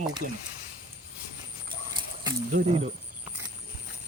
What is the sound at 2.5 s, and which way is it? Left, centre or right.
Speech, right.